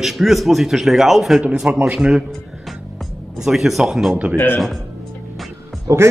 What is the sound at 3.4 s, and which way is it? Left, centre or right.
Speech, centre.